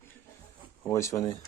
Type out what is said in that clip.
Ось вони.